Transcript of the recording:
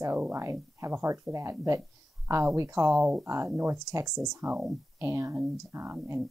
So I have a heart for that. But we call North Texas home, and